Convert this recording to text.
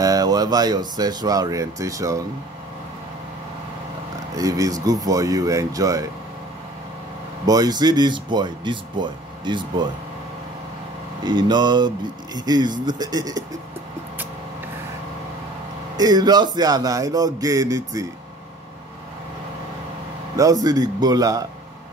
Whatever your sexual orientation, if it's good for you, enjoy. But you see this boy, this boy, this boy, he no be, he not see am, he not get anything. Not see the gbola.